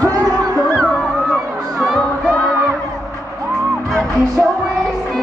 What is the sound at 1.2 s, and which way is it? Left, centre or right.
Crowd, centre.